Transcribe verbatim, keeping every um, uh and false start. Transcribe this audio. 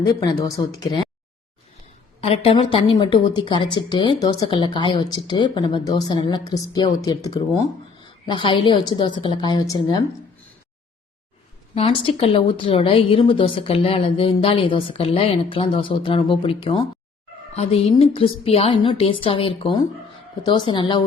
இப்போ நான் தோசை ஊற்றிக்கிறேன். அரை டம்ளர் தண்ணி மட்டும் ஊற்றி கரைச்சிட்டு தோசைக்கல்லை காய வச்சுட்டு இப்போ நம்ம தோசை நல்லா கிறிஸ்பியாக ஊற்றி எடுத்துக்கிடுவோம். நல்லா ஹைலேயே வச்சு தோசைக்கல்லை காய வச்சுருங்க. நான்ஸ்டிக் கல்லில் ஊற்றுறதோட இரும்பு தோசைக்கல்ல அல்லது இந்தாலிய தோசைக்கல்ல எனக்கெல்லாம் தோசை ஊற்றினா ரொம்ப பிடிக்கும். அது இன்னும் கிறிஸ்பியாக இன்னும் டேஸ்ட்டாகவே இருக்கும். இப்போ தோசை நல்லா.